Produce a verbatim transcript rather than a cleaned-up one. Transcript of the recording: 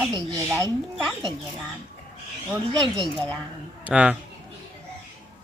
செய்யலாம், எல்லாம் செய்யலாம், பொரியல் செய்யலாம். ஆ.